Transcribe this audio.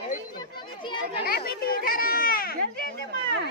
बेटी इधर आ।